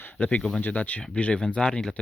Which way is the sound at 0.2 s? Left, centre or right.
Left.